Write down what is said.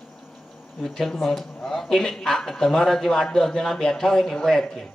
વિઠ્ઠલ મહારાજ. એટલે આ તમારા જેવા 8-10 જણા બેઠા હોય ને એવા કે.